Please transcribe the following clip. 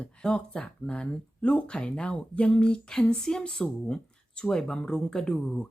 นอกจากนั้นลูกไข่เน่ายังมีแคลเซียมสูง ช่วยบำรุงกระดูก